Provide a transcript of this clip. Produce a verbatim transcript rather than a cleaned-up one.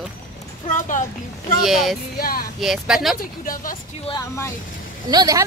Probably, probably, Yes. yeah. I Yes, but not. They could have asked you where am I. No, they haven't.